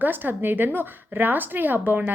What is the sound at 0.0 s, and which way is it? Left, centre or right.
A woman's voice, right.